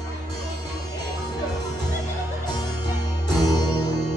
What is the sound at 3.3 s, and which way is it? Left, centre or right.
Music, centre.